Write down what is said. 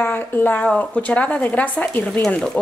La cucharada de grasa hirviendo.